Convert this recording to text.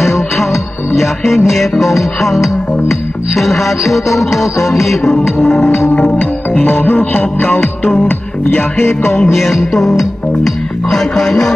头下，也係月光下，春夏秋冬好做義務。無論學校肚，也係公園肚，快快樂。